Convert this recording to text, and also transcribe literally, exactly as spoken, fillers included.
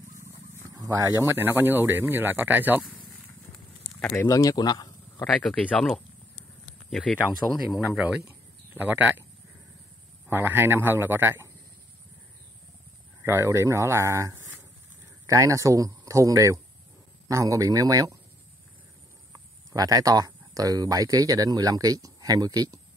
Và giống mít này nó có những ưu điểm như là có trái sớm. Đặc điểm lớn nhất của nó, có trái cực kỳ sớm luôn. Nhiều khi trồng xuống thì một năm rưỡi là có trái, hoặc là hai năm hơn là có trái. Rồi ưu điểm nữa là trái nó suông, thuôn đều, nó không có bị méo méo. Và trái to từ bảy ki lô gam cho đến mười lăm ki lô gam, hai mươi ki lô gam.